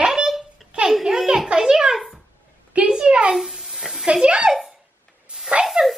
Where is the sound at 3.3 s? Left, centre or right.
Centre.